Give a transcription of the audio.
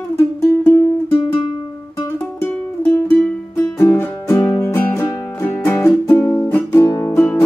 (no speech)